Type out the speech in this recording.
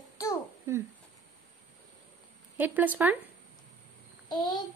2. 8 plus 1? 8.